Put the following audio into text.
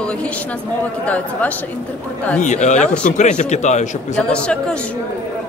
Ідеологічна змова Китаю. Це ваша інтерпретація. Ні, я кажу конкурентів Китаю, щоб Я лише кажу.